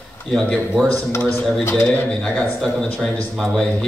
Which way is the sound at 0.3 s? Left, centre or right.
Centre.